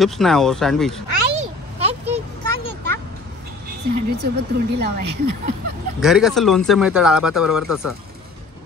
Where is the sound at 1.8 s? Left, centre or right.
Centre.